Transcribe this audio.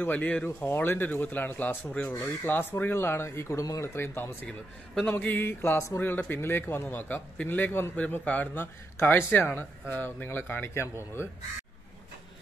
വലിയൊരു ഹാളിന്റെ രൂപത്തിലാണ് ക്ലാസ് മുറികളുള്ളത്. ഈ ക്ലാസ് മുറികളിലാണ് ഈ കുടുംബങ്ങൾ ഇത്രയും താമസിക്കുന്നത്. അപ്പം നമുക്ക് ഈ ക്ലാസ് മുറികളുടെ പിന്നിലേക്ക് വന്ന് നോക്കാം. പിന്നിലേക്ക് വന്ന് വരുമ്പോൾ കാണുന്ന കാഴ്ചയാണ് നിങ്ങളെ കാണിക്കാൻ പോകുന്നത്.